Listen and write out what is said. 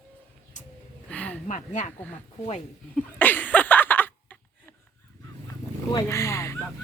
พี่น้องหมัดยากกว่าหมัดคุ้ยอีก หมัดคุ้ยยังง่ายกว่า